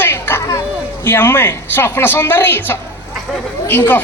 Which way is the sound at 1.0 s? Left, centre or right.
Left.